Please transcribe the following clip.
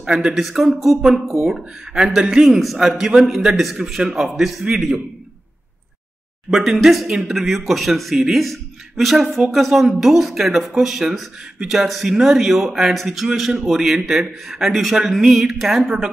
And the discount coupon code and the links are given in the description of this video. But in this interview question series, we shall focus on those kind of questions which are scenario and situation oriented, and you shall need